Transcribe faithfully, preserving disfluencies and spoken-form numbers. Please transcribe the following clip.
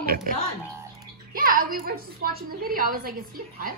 Done. Yeah, we were just watching the video. I was like, is he a pilot?